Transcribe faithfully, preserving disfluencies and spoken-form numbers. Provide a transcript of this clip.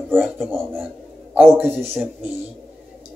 Breath the moment. Oh, cause it's me.